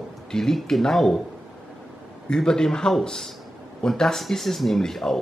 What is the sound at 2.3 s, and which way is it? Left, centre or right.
Speech, centre.